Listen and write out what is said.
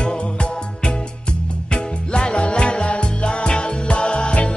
La la la la la la.